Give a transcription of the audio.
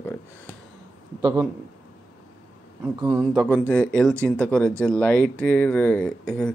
করে। তখন যে এল চিন্তা করে যে লাইটের।